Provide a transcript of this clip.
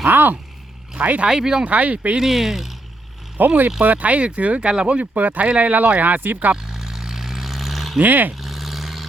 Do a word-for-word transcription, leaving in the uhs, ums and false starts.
เอา ไถไถพี่ต้องไถปีนี้ ผมก็จะเปิดไถถือกันละผมจะเปิดไถไรละร้อยห้าสิบครับ นี่